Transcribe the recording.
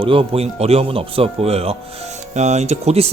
어려움은 없어 보여요. 이제 곧 있으면.